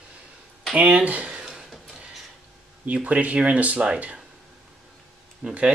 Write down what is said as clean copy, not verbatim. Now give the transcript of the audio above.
And you put it here in the slide. Okay.